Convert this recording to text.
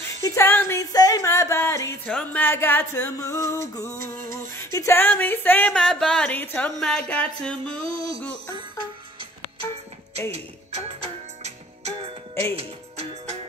He tell me say my body, tell my God to mugu. He tell me say my body, tell my God to mugu. Hey, hey.